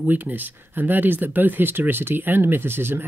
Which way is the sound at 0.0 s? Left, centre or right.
Right.